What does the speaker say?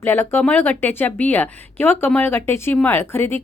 आपल्याला कमळगट्ट्याच्या बिया किंवा कमळगट्ट्याची माळ खरेदी.